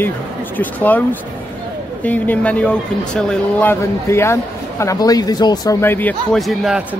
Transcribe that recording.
It's just closed. Evening menu open till 11 p.m. And I believe there's also maybe a quiz in there tonight.